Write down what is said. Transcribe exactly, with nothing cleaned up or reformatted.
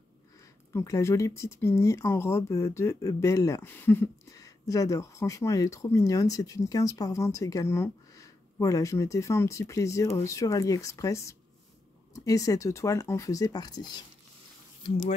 Donc la jolie petite Minnie en robe de Belle. J'adore, franchement elle est trop mignonne, c'est une quinze par vingt également. Voilà, je m'étais fait un petit plaisir sur AliExpress et cette toile en faisait partie. Donc voilà.